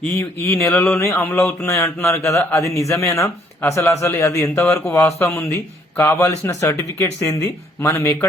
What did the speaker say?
ఈ నెలలోనే అమలు అవుతున్నాయి అంటున్నారు కదా, అది నిజమేనా? అసలు అది ఎంతవరకు వాస్తవం ఉంది? కావాల్సిన సర్టిఫికేట్స్ ఏంది? మనం ఎక్కడ